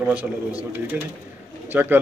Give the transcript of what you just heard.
ماشاءاللہ دوستو، ٹھیک ہے جی، چیک کر۔